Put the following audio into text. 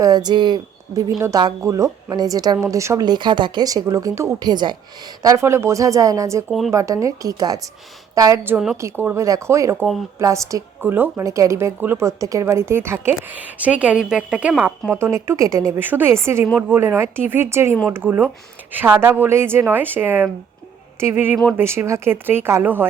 যে বিভিন্ন দাগগুলো, মানে যেটার মধ্যে সব লেখা থাকে, সেগুলো কিন্তু উঠে যায়। তার ফলে বোঝা যায় না যে কোন বাটনের কী কাজ। তার জন্য কি করবে দেখো, এরকম প্লাস্টিকগুলো মানে ক্যারি ব্যাগগুলো প্রত্যেকের বাড়িতেই থাকে, সেই ক্যারি ব্যাগটাকে মাপ মতন একটু কেটে নেবে। শুধু এসি রিমোট বলে নয়, টিভির যে রিমোটগুলো সাদা বলেই যে নয়, সে টিভির রিমোট বেশিরভাগ ক্ষেত্রেই কালো হয়।